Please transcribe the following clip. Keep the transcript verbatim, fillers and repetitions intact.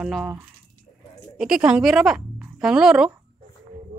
Ono. Iki gang piro, Pak? Gang loro.